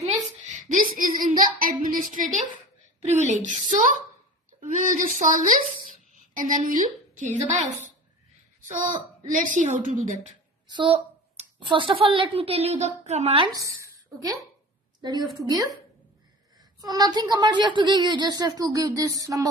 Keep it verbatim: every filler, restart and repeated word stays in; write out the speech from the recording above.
Means this is in the administrative privilege. So we will just solve this and then we'll change the BIOS. So let's see how to do that. So first of all, let me tell you the commands, okay, that you have to give. So nothing commands you have to give, you just have to give this number.